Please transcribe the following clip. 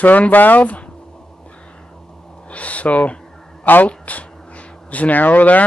Return valve. So out, there's an arrow there.